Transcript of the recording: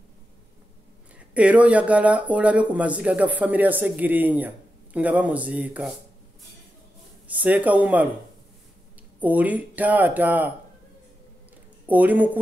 Era oyagala olabe ku maziga ga famire ya Ssegirinya nga bamuziika. Seeka Umaru, oli taata, oli.